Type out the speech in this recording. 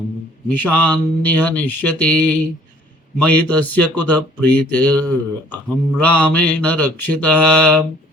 మిషాన్నిహ నిష్యతి మయి తస్య కుతః ప్రీతిర్ అహం రామేణ రక్షితః.